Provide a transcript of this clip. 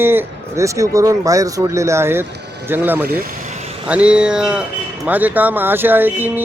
Rescue करून बाहेर सोडलेले आहेत जंगलामध्ये. आणि माझे काम असे आहे की मी.